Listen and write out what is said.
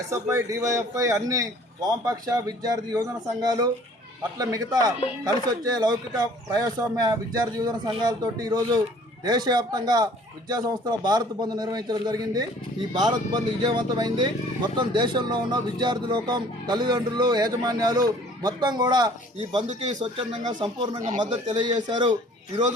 SFI, DYFI అన్ని వామపక్ష విద్యార్థి యువజన సంఘాలు, అట్లా మిగతా కలిసి వచ్చే లౌకిక ప్రజాస్వామ్య విద్యార్థి యువజన సంఘాలతోటి ఈరోజు దేశవ్యాప్తంగా విద్యా సంస్థల భారత్ బంద్ నిర్వహించడం జరిగింది. ఈ భారత్ బంద్ విజయవంతమైంది. మొత్తం దేశంలో ఉన్న విద్యార్థి లోకం, తల్లిదండ్రులు, యాజమాన్యాలు మొత్తం కూడా ఈ బంద్కి స్వచ్ఛందంగా సంపూర్ణంగా మద్దతు తెలియజేశారు. ఈరోజు.